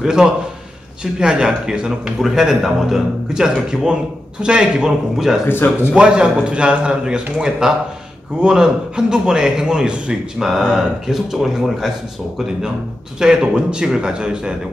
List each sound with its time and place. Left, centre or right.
0.0 s a man's voice: centre
3.7 s a man's voice: centre
5.1 s speech: centre
5.5 s speech: left
5.9 s a man's voice: centre
13.2 s a man's voice: centre